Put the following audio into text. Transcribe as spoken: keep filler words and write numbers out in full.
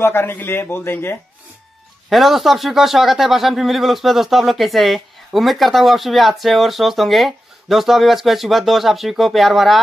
करने के लिए बोल देंगे। हेलो दोस्तों, आप सभी को स्वागत है बासान फैमिली ब्लॉग्स पे। दोस्तों आप लोग कैसे हैं? उम्मीद करता हूँ आप सभी अच्छे और स्वस्थ होंगे। दोस्तों अभी बस कोई सुबह दोस्त आप सभी को प्यार भरा।